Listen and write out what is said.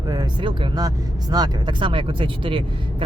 стрілкою на знакові. Так само, як оцей 4.